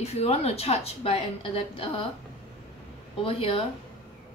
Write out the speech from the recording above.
If you want to charge by an adapter over here.